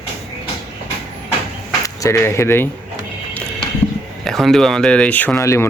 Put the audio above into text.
সেটা রেখে দেই। এখন দেবো আমাদের এই সোনালি।